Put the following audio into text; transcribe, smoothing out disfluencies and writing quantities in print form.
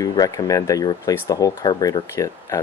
Recommend that you replace the whole carburetor kit as